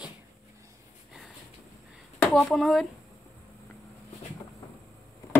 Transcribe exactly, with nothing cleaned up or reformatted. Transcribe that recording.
Pull up on the hood.